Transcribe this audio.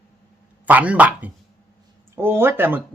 ฝันบัดนี่ โอ้ย แต่